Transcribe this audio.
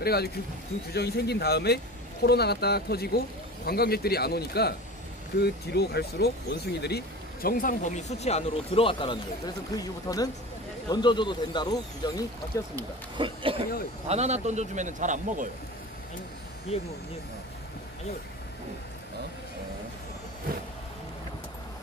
그래가지고 그 규정이 생긴 다음에 코로나가 딱 터지고 관광객들이 안 오니까 그 뒤로 갈수록 원숭이들이 정상 범위 수치 안으로 들어왔다라는 거예요. 그래서 그 이후부터는 던져줘도 된다로 규정이 바뀌었습니다. 바나나 던져주면 잘 안 먹어요. Anh nhiều nhiều. Anh ơi. 어?